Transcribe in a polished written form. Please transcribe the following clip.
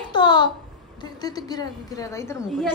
तो गिरेगा, गिरेगा, इधर मुंह।